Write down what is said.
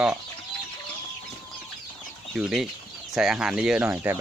ก็ อยู่ได้ใส่อาหารได้เยอะหน่อยแต่